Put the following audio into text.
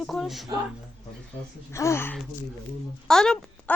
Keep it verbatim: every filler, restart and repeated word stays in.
Konuşma. Ara.